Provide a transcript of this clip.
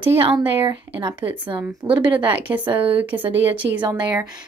Tortilla on there, and I put some little bit of that quesadilla cheese on there.